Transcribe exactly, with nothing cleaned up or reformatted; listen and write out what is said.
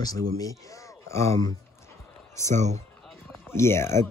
Personally with me. Um, so yeah, I,